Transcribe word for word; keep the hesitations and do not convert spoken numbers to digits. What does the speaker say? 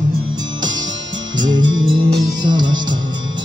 Эл сабашта.